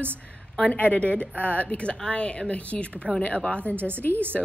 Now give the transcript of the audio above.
Unedited, because I am a huge proponent of authenticity. So